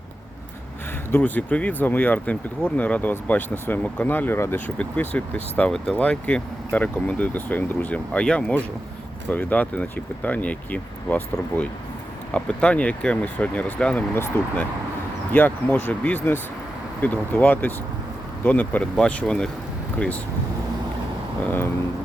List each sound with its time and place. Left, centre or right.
1.1 s speech: left